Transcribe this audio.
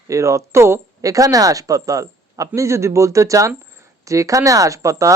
এর অর্থ এখানে হাসপাতাল। আপনি যদি বলতে চান যে এখানে হাসপাতাল।